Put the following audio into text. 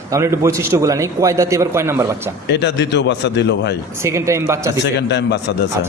আমরা একটু বৈশিষ্ট্যগুলো নেই। কয় দাঁতে এবার কয় নাম্বার বাচ্চা? এটা দ্বিতীয় বাচ্চা দিল ভাই। সেকেন্ড টাইম বাচ্চা দিছে। সেকেন্ড টাইম বাচ্চা দিয়েছে।